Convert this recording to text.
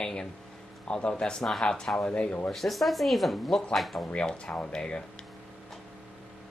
And although that's not how Talladega works. This doesn't even look like the real Talladega.